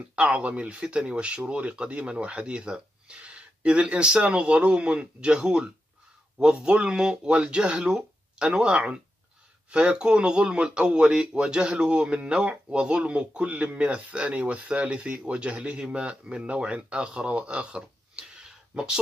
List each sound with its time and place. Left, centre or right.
0.1 s speech: right